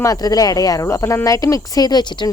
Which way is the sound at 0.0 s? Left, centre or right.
Left.